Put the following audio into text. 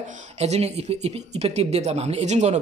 Assuming effective depth, अब हामीले assume गर्नु।